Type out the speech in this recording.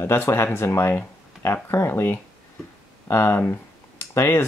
That's what happens in my app currently. The idea is